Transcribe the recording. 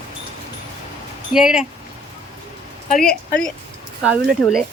ये इकडे, हळू ये, हळू ये. काळूला ठेवले.